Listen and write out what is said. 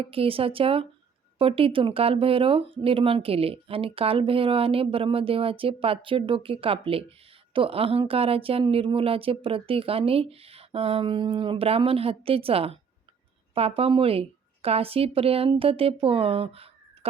केसाच्या पटीतून कालभैरव निर्माण केले आणि कालभैरवाने ब्रह्मदेवाचे पाचवे डोके कापले. तो अहंकाराच्या निर्मूलाचे प्रतीक आणि ब्राह्मण हत्येचा पापामुळे काशीपर्यंत ते.